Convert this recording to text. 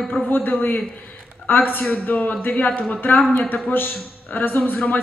Проводили акцію до 9 травня, також разом з громадською.